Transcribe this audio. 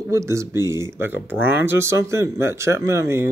What would this be? Like a bronze or something? Matt Chapman? I mean,